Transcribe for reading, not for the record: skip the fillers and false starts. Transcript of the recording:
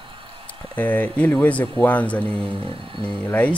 Ili uweze kuanza ni rahisi.